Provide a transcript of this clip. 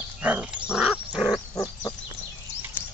(no speech)